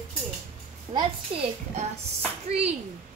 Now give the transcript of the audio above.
Okay, let's take a screen.